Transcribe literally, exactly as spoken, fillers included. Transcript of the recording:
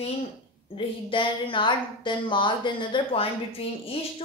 Then Renard then marked another point between each two.